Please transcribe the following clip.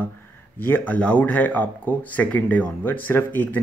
ये अलाउड है आपको second day onward, सिर्फ एक दिन।